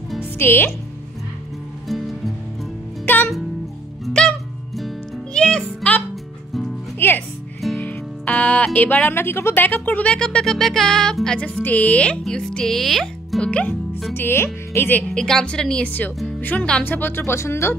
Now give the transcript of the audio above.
Stay, come, come, yes, up, yes. এবার আমরা কি করবো? ব্যাক আপ করবো, back up, back up, back up. আচ্ছা stay, you stay, okay stay. এই যে এই গামছাটা নিয়ে এসছো, ভীষণ গামছাপত্র পছন্দ।